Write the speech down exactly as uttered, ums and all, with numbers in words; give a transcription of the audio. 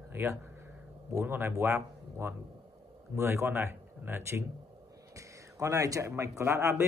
Thấy chưa? Bốn con này bù áp, còn mười con này là chính. Con này chạy mạch class a bê.